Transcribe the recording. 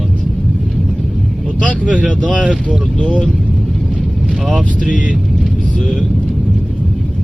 Отак виглядає кордон Австрії з.